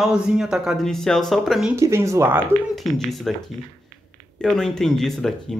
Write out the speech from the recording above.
Malzinho atacado inicial só pra mim que vem zoado. Não entendi isso daqui. Eu não entendi isso daqui.